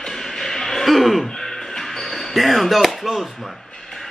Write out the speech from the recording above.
Damn, that was close, man.